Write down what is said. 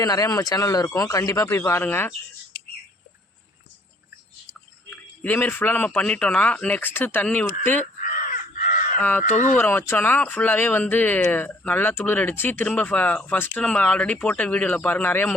நிறையா நம்ம சேனலில் இருக்கும், கண்டிப்பாக போய் பாருங்கள். இதேமாரி ஃபுல்லாக நம்ம பண்ணிட்டோன்னா நெக்ஸ்ட்டு தண்ணி விட்டு தொகு உரம் வச்சோன்னா ஃபுல்லாகவே வந்து நல்லா துளிர் அடித்து திரும்ப ஃபஸ்ட்டு நம்ம ஆல்ரெடி போட்ட வீடியோவில் பாருங்கள், நிறையா.